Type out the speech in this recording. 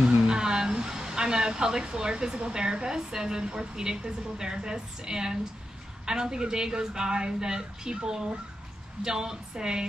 I'm a pelvic floor physical therapist and an orthopedic physical therapist, and I don't think a day goes by that people don't say,